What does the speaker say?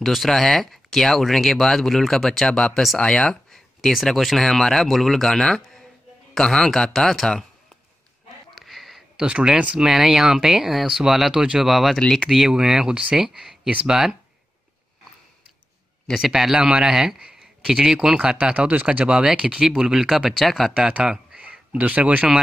दूसरा है, क्या उड़ने के बाद बुलबुल का बच्चा वापस आया? तीसरा क्वेश्चन है हमारा, बुलबुल गाना कहाँ गाता था? तो स्टूडेंट्स, मैंने यहाँ पे सवालात और जवाबात लिख दिए हुए हैं खुद से इस बार। जैसे पहला हमारा है, खिचड़ी कौन खाता था? तो इसका जवाब है, खिचड़ी बुलबुल का बच्चा खाता था। दूसरा क्वेश्चन हमारा।